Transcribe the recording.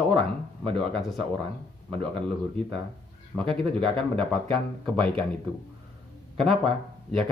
Mendoakan seseorang, mendoakan leluhur kita, maka kita juga akan mendapatkan kebaikan itu. Kenapa? Ya.